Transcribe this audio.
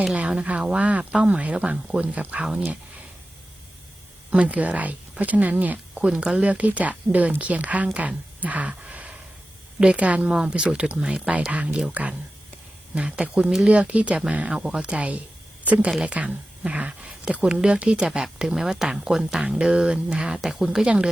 แล้วนะคะว่าเป้าหมายระหว่างคุณกับเขาเนี่ย มันคืออะไร เพราะฉะนั้นเนี่ยคุณก็เลือกที่จะเดินเคียงข้างกันนะคะ โดยการมองไปสู่จุดหมายปลายทางเดียวกัน นะแต่คุณไม่เลือกที่จะมาเอาอกเอาใจซึ่งกันและกันนะคะ แต่คุณเลือกที่จะแบบถึงแม้ว่าต่างคนต่างเดินนะคะ แต่คุณก็ยังเดิน